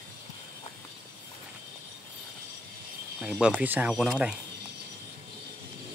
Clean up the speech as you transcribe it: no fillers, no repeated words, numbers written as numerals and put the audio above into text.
Này bơm phía sau của nó đây.